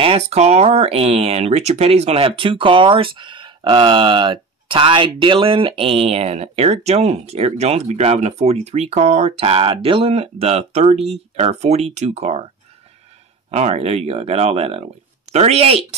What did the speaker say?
NASCAR, and Richard Petty's going to have two cars. Ty Dillon and Erik Jones. Erik Jones will be driving the 43 car. Ty Dillon, the 30 or 42 car. All right, there you go. I got all that out of the way. 38.